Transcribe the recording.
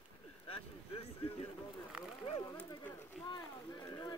Actually, this is the rubber. Oh, look, they got smiles.